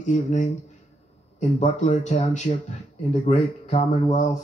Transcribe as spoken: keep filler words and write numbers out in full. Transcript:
Evening in Butler Township in the great Commonwealth.